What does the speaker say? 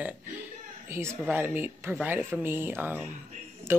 He's provided for me.